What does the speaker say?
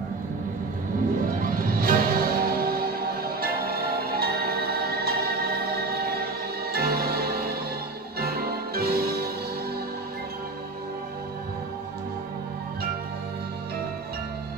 (no speech)